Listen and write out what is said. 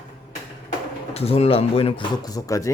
두 손으로 안 보이는 구석구석까지.